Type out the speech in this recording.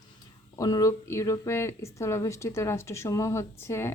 অনুরূপ ইউরোপের স্থলবেষ্টিত রাষ্ট্রসমূহ হচ্ছে।